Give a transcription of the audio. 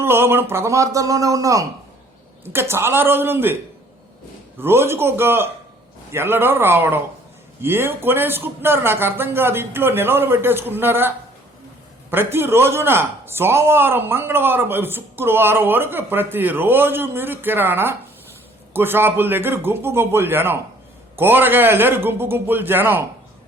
మనం ప్రథమార్థంలోనే ఉన్నాం. ఇంకా చాలా రోజులుంది. రోజుకొక వెళ్ళడం రావడం. ఏం కొనేసుకుంటున్నారు నాకు అర్థం కాదు. ఇంట్లో నిలవలు పెట్టేసుకుంటున్నారా? ప్రతి రోజున సోమవారం, మంగళవారం, శుక్రవారం వరకు ప్రతిరోజు మీరు కిరాణా షాపుల దగ్గర గుంపు గుంపులు జనం, కూరగాయల దగ్గర గుంపు గుంపులు జనం.